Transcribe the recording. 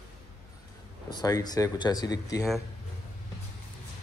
तो साइड से कुछ ऐसी दिखती है।